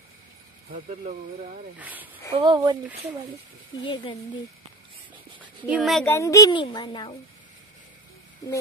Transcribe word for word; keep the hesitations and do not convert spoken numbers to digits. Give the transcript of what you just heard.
लोग वगैरह आ रहे हैं। वो वो नीचे वाली ये गंदी, ये मैं गंदी नहीं बनाऊं।